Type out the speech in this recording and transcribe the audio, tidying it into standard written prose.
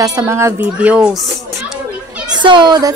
Sa mga videos. So, that's